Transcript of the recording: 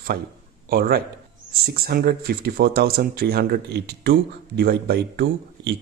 5. Alright, 654,382 divided by 2